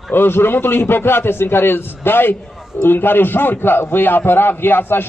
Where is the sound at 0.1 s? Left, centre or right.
Left.